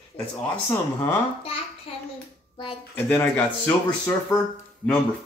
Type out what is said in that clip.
That's awesome, huh? And then I got Silver Surfer number